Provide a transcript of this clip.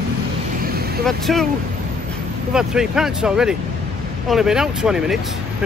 We've had 3 pints already. Only been out 20 minutes.